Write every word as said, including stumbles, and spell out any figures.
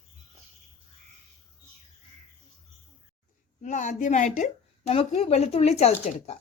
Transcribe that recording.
നമ്മൾ ആദ്യമായിട്ട് നമുക്ക് വെളുത്തുള്ളി ചതച്ചെടുക്കാം.